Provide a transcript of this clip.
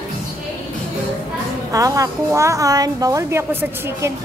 Ang akuaan, bawal di ako sa chicken.